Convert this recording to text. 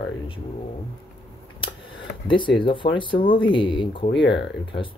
이런 식으로. This is the funniest movie in Korea. 이렇게 할 수도.